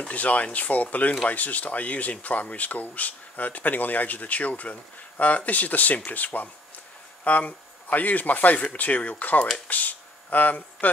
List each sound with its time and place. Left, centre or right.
0.1 s speech: left